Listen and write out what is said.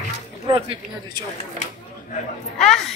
Abroad people no dey chop o. Ah.